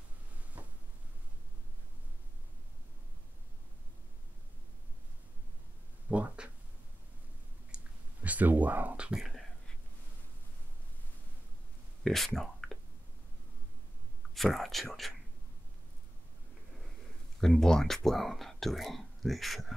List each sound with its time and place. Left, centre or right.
6.0 s speech: centre
7.7 s a sound: centre
12.0 s speech: centre
12.4 s whispering: centre
14.3 s speech: centre
17.4 s speech: centre